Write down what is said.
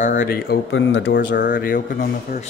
Already open, the doors are already open on the first.